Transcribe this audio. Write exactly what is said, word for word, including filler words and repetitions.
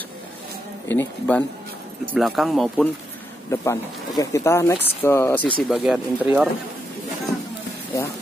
Ini ban belakang maupun depan. Oke, kita next ke sisi bagian interior ya.